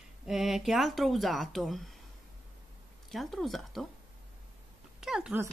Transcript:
Che altro ho usato? Che altro ho usato? Che altro ho usato?